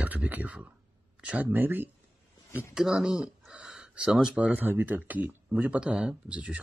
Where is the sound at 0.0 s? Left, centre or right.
Centre.